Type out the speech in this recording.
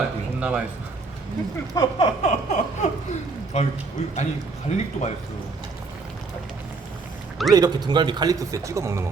존나 맛있어. 아니 갈릭도 맛있어. 원래 이렇게 등갈비 갈릭 소스에 찍어 먹는.